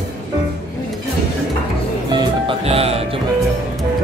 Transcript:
Nih tempatnya, coba lihat.